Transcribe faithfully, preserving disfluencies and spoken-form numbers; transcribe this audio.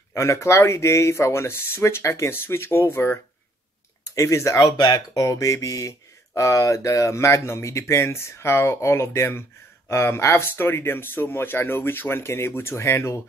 On a cloudy day, if I wanna switch, I can switch over if it's the Outback or maybe uh, the Magnum. It depends how all of them, um, I've studied them so much, I know which one can able to handle.